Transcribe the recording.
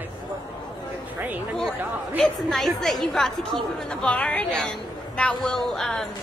You're trained, I'm your dog. It's nice that you got to keep him in the barn, and that will.